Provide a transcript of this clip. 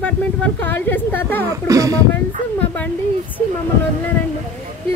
Department వాళ్ళు call చేసిన తర్వాత అప్పుడు మా మొబైల్స్, మా బండి ఇచ్చి మమ్మల్ని వదిలేరండి.